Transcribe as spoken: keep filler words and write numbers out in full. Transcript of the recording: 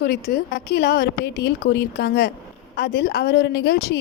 குறித்து ஷக்கீலா ஒரு பேட்டியில் கூறியிருக்காங்க. அதில் அவர் ஒரு நிகழ்ச்சி.